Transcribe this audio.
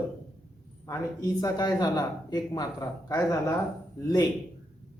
आणि ईचा काय झाला? एक मात्रा. काय झाला? ले.